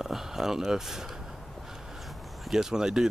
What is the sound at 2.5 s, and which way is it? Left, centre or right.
Speech, centre.